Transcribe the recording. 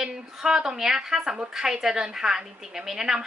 ข้อตรงนี้ถ้าสมมติใครจะเดินทางจริงๆเนี่ยเมย์แนะนำ